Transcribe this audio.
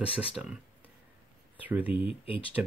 The system through the HW.